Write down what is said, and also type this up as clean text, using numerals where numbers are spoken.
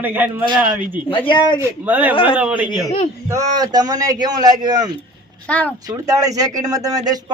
ખાઈને મજા આવી ગઈ. મજા આવી ગઈ. મજા પડી ગયો. તો તમને કેવું લાગ્યું એમ? સારું. 47 સેકન્ડમાં તમે 10.